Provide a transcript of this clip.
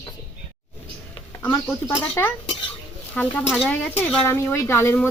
আমার কচু পাতাটা হালকা ভাজা হয়ে গেছে। এবার আমি ওই ডালের মধ্যে।